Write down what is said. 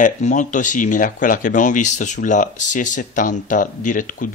È molto simile a quella che abbiamo visto sulla 670 Direct-Q2.